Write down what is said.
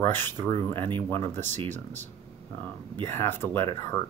Rush through any one of the seasons. You have to let it hurt.